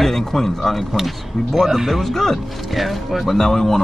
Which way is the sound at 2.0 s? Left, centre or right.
Centre.